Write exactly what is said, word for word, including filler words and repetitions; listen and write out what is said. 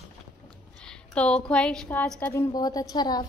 तो ख्वाहिश का आज का दिन बहुत अच्छा रहा।